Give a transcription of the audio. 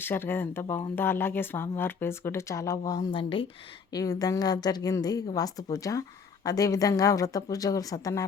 చూశారు కదా ఎంత బాగుందో. అలాగే స్వామివారి ఫేస్ కూడా చాలా బాగుందండి. ఈ విధంగా జరిగింది వాస్తు పూజ. అదేవిధంగా వ్రత పూజ సత్యనారాయణ.